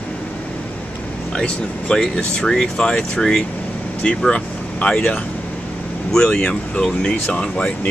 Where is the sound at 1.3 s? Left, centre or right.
Centre.